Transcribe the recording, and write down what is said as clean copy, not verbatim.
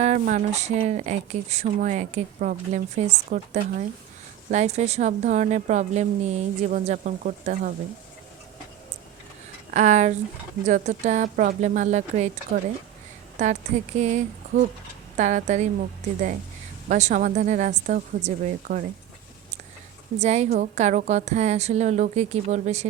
মানুষের এক এক সময় এক এক প্রবলেম ফেস করতে হয়। লাইফে সব ধরনের প্রবলেম নিয়েই জীবনযাপন করতে হবে। আর যতটা প্রবলেম আল্লাহ ক্রিয়েট করে, তার থেকে খুব তাড়াতাড়ি মুক্তি দেয় বা সমাধানের রাস্তাও খুঁজে বের করে। যাই হোক, কারো কথায় আসলে লোকে কি বলবে।